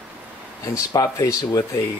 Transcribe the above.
And spot face it with a